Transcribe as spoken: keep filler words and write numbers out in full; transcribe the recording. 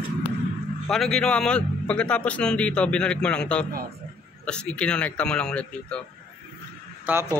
Paano ginawa mo? Pagkatapos nung dito, binalik mo lang to. Oo, sir. Tapos ikinonekta mo lang ulit dito. Tapos,